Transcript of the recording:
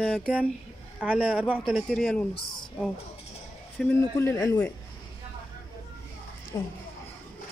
كام؟ على 34 ريال ونص اهو. في منه كل الألوان اهو.